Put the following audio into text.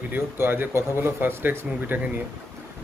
Video. তো আজকে কথা বলো ফার্স্ট এক্স মুভিটাকে নিয়ে।